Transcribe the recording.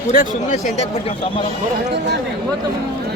ಕುರಿಯಾಗ ಸುಮ್ಮನೆ ಸಂಧ್ಯಾಗ ಬರ್ತೀವಿ.